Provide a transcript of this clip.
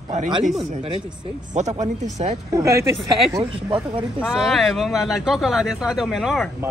47. Mano, 46? Bota 47, pô. 47? Poxa, bota 47. Ah, é, vamos lá. Qual que é o lado? Esse lado é o menor?